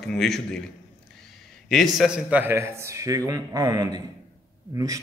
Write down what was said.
No eixo dele. Esses 60 Hz chegam aonde? Nos